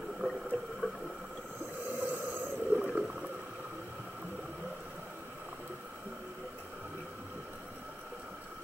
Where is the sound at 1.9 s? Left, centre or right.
Right.